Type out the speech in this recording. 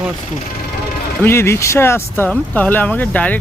School. আমি যদি রিক্সায় আসতাম তাহলে আমাকে ডাইরেক্ট।